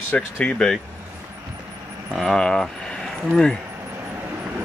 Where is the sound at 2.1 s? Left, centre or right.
Centre.